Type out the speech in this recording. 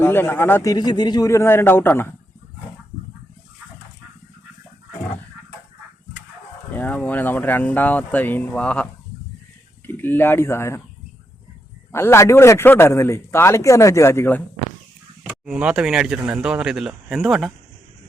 ഇല്ല അണ്ണാ, തിരിച്ച് ഊരി വരുന്ന കാര്യം ഡൗട്ടാണ്. ഞാൻ മോനെ, നമ്മുടെ രണ്ടാമത്തെ മീൻ വാഹ, കില്ലാടി സാധനം. നല്ല അടിപൊളി ഹെഡ് ഷോട്ടായിരുന്നല്ലേ? തലയ്ക്ക് തന്നെ വെച്ച് കാച്ചിക്കളെ. മൂന്നാമത്തെ മീൻ അടിച്ചിട്ടുണ്ട്. എന്തോ അറിയത്തില്ല. എന്ത് വേണ്ട.